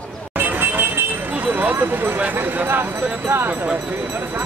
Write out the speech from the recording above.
অতটুকু।